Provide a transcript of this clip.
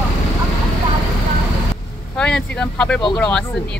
저희는 지금 밥을 먹으러 왔습니다.